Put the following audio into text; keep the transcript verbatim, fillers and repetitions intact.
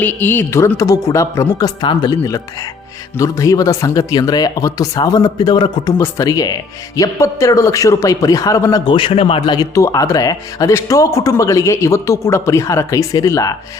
ಈ ದುರಂತವೂ ಕೂಡ ಪ್ರಮುಖ ಸ್ಥಾನದಲ್ಲಿ ನಿಲ್ಲುತ್ತೆ. ದುರ್ದೈವದ ಸಂಗತಿ ಅಂದರೆ, ಅವತ್ತು ಸಾವನ್ನಪ್ಪಿದವರ ಕುಟುಂಬಸ್ಥರಿಗೆ ಎಪ್ಪತ್ತೆರಡು ಲಕ್ಷ ರೂಪಾಯಿ ಪರಿಹಾರವನ್ನು ಘೋಷಣೆ ಮಾಡಲಾಗಿತ್ತು. ಆದರೆ ಅದೆಷ್ಟೋ ಕುಟುಂಬಗಳಿಗೆ ಇವತ್ತೂ ಕೂಡ ಪರಿಹಾರ ಕೈ ಸೇರಿಲ್ಲ.